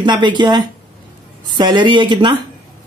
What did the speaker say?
कितना पे किया है, सैलरी है कितना?